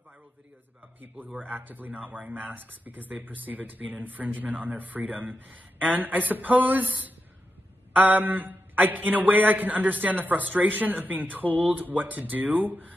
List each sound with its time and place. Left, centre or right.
1.1 s speech: right
8.0 s speech: right